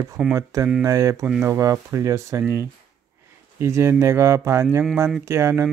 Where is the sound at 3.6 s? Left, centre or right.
Right.